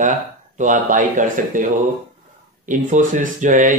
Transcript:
तो आप बाई कर सकते हो। इन्फोसिस जो है।